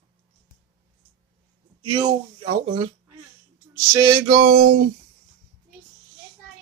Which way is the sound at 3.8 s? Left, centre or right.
Centre.